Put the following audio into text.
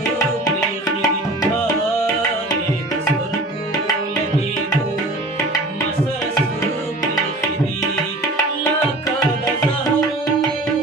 پرېښي دي، هغې د سترګو لګېدو ما سره څه پرېښي دي، لکه د زهرو.